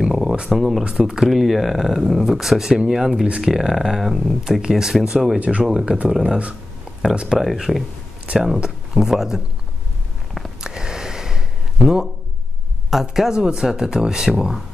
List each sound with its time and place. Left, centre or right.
0.0 s a sound: centre
0.5 s speech: centre
5.4 s speech: right
5.7 s speech: centre
6.2 s speech: right
7.2 s speech: centre
10.6 s a sound: centre
11.8 s speech: centre